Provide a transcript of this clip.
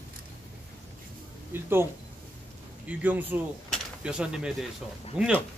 일동 유경수 여사님에 대해서 묵념.